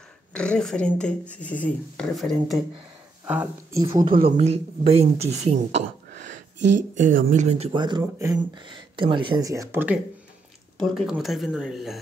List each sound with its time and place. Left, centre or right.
0.3 s speech: centre
4.2 s speech: right
7.0 s speech: right; by 12.0 s centre